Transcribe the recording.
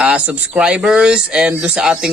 subscribers and do sa ating